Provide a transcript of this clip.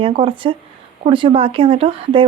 ഞാൻ കുറച്ച് കുടിച്ചു, ബാക്കി എന്നിട്ട് ദേ.